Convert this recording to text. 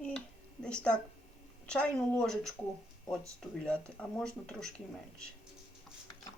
І десь так чайну ложечку оцту віляти, а можна трошки менше.